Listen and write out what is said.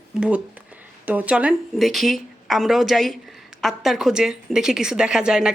ভূত। তো চলেন দেখি, আমরাও যাই আত্মার খোঁজে, দেখি কিছু দেখা যায় না।